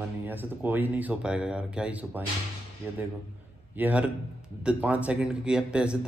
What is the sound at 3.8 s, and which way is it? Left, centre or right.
Speech, centre.